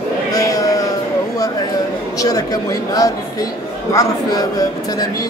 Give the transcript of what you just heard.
هو مشاركة مهمة لكي نعرف بالتلاميذ.